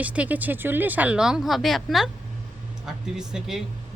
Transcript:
থেকে 46, আর লং হবে আপনার 38 থেকে।